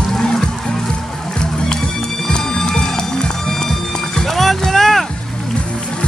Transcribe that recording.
Come on, Jenna.